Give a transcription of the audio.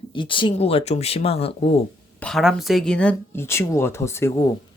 이 친구가 좀 심하고 바람 세기는 이 친구가 더 세고.